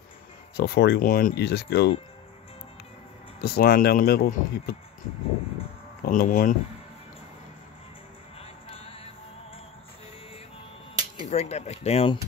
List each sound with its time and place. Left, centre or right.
0.6 s speech: left
3.3 s speech: left
6.0 s speech: left
8.4 s music: left
11.2 s speech: left